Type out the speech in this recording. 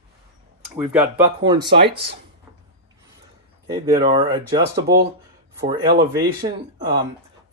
We've got buckhorn sights, okay, that are adjustable for elevation.